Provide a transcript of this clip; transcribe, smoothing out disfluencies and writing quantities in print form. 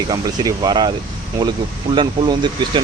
Compulsory வராது. உங்களுக்கு full and full வந்து பிஸ்டன்.